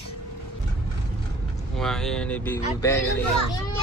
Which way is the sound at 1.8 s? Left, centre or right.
Centre.